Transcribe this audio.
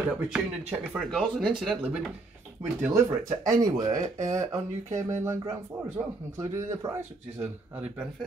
It'll be tuned and checked before it goes, and incidentally, we deliver it to anywhere on UK mainland ground floor as well, included in the price, which is an added benefit.